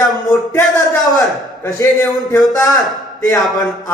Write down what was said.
मोठ्या दर्जावर कसे नेऊन ठेवतात ते आपण.